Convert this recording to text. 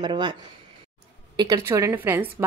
1. ఇక్కడ చూడండి ఫ్రెండ్స్.